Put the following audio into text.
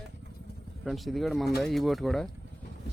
Friends, ఇది కూడా మందే, ఈ బోట్ కూడా.